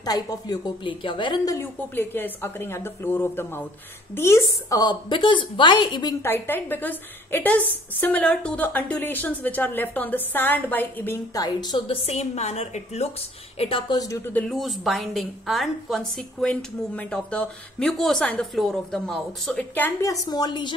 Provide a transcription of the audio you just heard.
Type of leukoplakia, wherein the leukoplakia is occurring at the floor of the mouth. These, because why ebbing tide type? Because it is similar to the undulations which are left on the sand by ebbing tide. So the same manner it looks, it occurs due to the loose binding and consequent movement of the mucosa in the floor of the mouth. So it can be a small lesion.